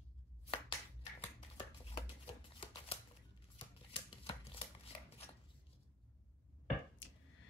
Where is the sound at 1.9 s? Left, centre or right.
Left.